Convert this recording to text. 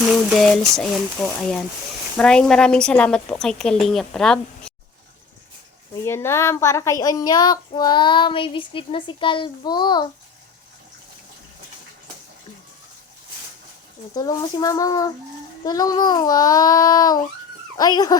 Noodles. Ayan po, ayan. Maraming maraming salamat po kay Kalingap Rab. Ayan na, para kay Onyok. Wow, may biskwit na si Kalbo. Tulong mo si mama mo. Tulong mo. Wow. Ay,